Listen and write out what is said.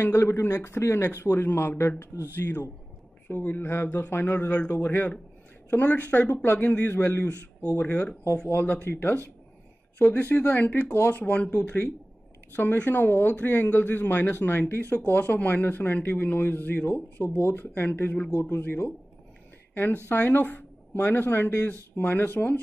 Angle between x3 and x4 is marked at 0. So we'll have the final result over here. So now let's try to plug in these values over here of all the thetas. So this is the entry cos 1 2 3. Summation of all three angles is minus 90. So cos of minus 90 we know is 0. So both entries will go to 0. And sine of minus 90 is minus 1.